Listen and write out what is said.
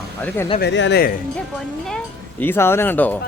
അതൊക്കെ എന്നാ വിലയാലേ. ഈ സാധനം കണ്ടോ?